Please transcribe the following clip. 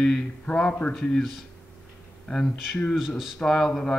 The properties and choose a style that I